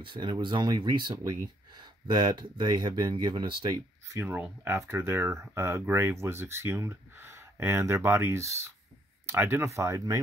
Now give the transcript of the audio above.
And it was only recently that they have been given a state funeral after their grave was exhumed and their bodies identified.